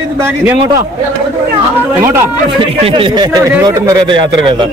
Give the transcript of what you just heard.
ഇനി എങ്ങോട്ടാ? എങ്ങോട്ടാ? എങ്ങോട്ടും അറിയാത്ത യാത്ര.